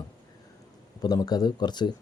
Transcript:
അപ്പോൾ നമുക്കത് കുറച്ച്.